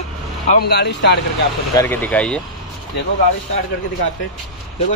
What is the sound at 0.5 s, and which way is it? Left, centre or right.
Speech, left.